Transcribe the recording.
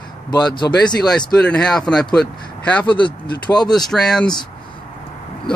But so basically I split it in half, and I put half of the 12 of the strands.